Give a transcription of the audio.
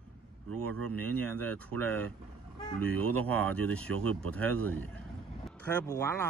如果说明年再出来旅游的话，就得学会补胎自己。胎补完了。